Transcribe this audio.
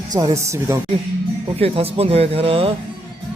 잘했습니다. 오케이, 5번 더 해야 돼. 하나.